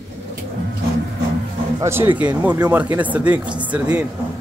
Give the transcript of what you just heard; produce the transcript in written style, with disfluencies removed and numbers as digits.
هادشي اللي كاين. المهم اليوم راه كاين السردين، كفت السردين.